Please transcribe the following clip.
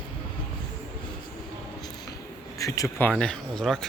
Kütüphane olarak.